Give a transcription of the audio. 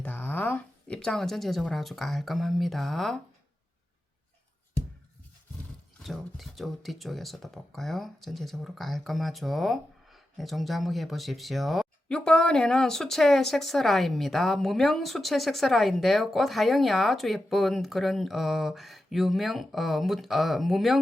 입장은 전체적으로 아주 깔끔합니다. 이쪽, 뒤쪽, 뒤쪽에서도 볼까요? 전체적으로 깔끔하죠. 네, 종자목 해보십시오. 6번에는 수채 색설화입니다. 무명 수채 색설화인데요. 꽃 하영이 아주 예쁜 그런 무명.